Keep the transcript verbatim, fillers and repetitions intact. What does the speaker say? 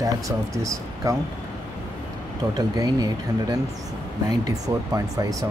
Stats of this account: total gain eight hundred ninety-four point five seven.